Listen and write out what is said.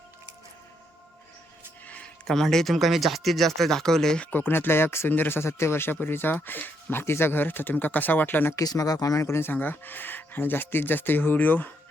तर मंडळी, तुमका मी जास्तीत जास्त दाखवले कोकणातला एक सुंदर असा 70 वर्षापूर्वीचा मातीचा घर. तर तुमका कसा वाटला नक्कीच मला कॉमेंट करून सांगा आणि जास्तीत जास्त व्हिडिओ.